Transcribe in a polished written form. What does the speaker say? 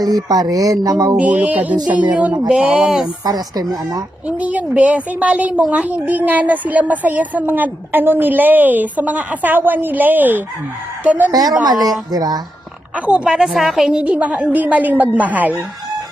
Pa rin na mahuhulog ka dun sa meron Hindi yun, ng asawa, bes. Parehas kayo may anak. Hindi yun, bes. Eh, malay mo nga, hindi nga na sila masaya sa mga ano nila eh. Sa mga asawa nila eh. Ganun, diba? Pero mali, di ba? Ako, para sa akin, hindi maling magmahal.